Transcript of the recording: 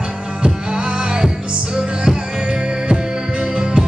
So